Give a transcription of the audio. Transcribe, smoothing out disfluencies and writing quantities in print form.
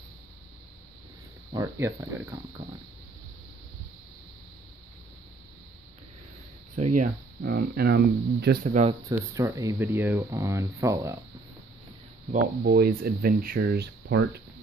Or if I go to Comic-Con. So yeah, and I'm just about to start a video on Fallout. Vaultboyz Adventures Part